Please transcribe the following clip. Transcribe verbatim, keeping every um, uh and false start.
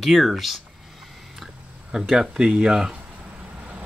Gears. I've got the uh,